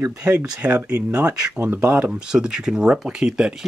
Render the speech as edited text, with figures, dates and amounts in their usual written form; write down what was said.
Your pegs have a notch on the bottom so that you can replicate that here.